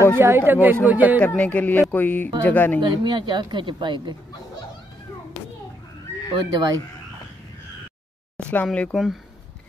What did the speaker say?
Washroom तक करने के लिए कोई जगह नहीं है। गर्मियां च अख च पाई गई वो दवाई। अस्सलाम वालेकुम।